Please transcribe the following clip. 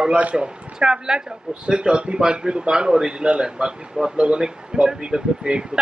चावला चौक। चावला चौक। उससे चौथी पांचवी दुकान ओरिजिनल है, बाकी बहुत लोगों ने कॉपी करके फेक।